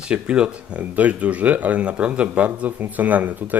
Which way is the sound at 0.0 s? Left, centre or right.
Centre.